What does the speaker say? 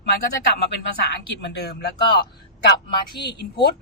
มันก็จะกลับมาเป็นภาษาอังกฤษเหมือนเดิม แล้วก็กลับมาที่ Input.